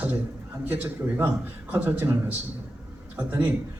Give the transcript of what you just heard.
찾아야 돼요. 한 개척교회가 컨설팅을 갔습니다. 갔더니